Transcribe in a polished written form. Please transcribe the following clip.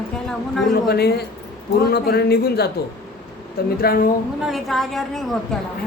त्याला उन्हाळी पूर्णपणे निघून जातो. तर मित्रांनो, उन्हाळीचा आजार नाही होत त्याला.